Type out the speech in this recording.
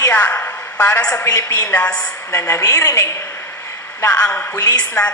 Para sa Pilipinas na naririnig na ang pulis.